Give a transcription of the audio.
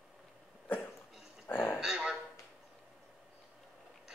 There you are.